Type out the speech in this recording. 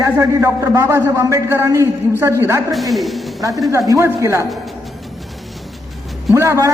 त्यासाठी डॉक्टर बाबासाहेब आंबेडकरांनी दिवसाची रात्र केली, रात्रीचा दिवस केला. मुलाबाळा.